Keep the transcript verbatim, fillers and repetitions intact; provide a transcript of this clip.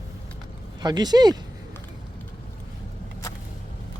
Hagisi.